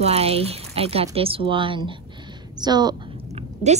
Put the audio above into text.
Why I got this one. So this